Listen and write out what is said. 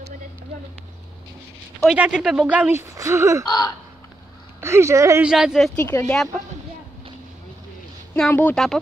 Uitați-l pe Bogdan, își joacă sticlă de apă. Nu am băut apă.